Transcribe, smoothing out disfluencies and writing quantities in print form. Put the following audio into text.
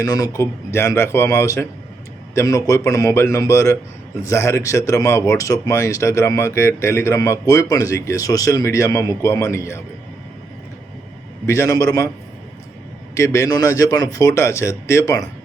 બહેનોનું ખૂબ ધ્યાન રાખવામાં આવશે. તેમનો કોઈ પણ મોબાઈલ નંબર જાહેર ક્ષેત્રમાં, વોટ્સઅપમાં, ઇન્સ્ટાગ્રામમાં કે ટેલિગ્રામમાં, કોઈ પણ જગ્યાએ સોશિયલ મીડિયામાં મૂકવામાં નહીં આવે. બીજા નંબરમાં કે બહેનોના જે પણ ફોટા છે તે પણ.